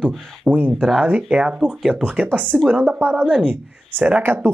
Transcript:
O entrave é a Turquia. A Turquia está segurando a parada ali. Será que a Turquia